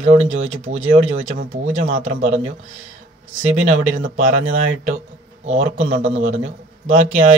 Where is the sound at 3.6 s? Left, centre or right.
Right.